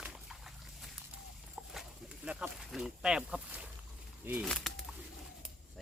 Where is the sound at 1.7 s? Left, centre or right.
Centre.